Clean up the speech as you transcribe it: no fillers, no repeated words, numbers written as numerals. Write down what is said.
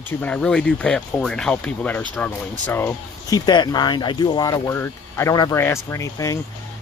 YouTube, and I really do pay it forward and help people that are struggling. So keep that in mind. I do a lot of work. I don't ever ask for anything.